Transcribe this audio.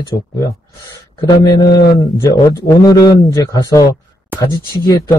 해줬고요. 그 다음에는 이제 오늘은 이제 가서 가지치기 했던